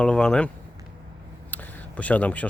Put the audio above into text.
Malowane. Posiadam książkę.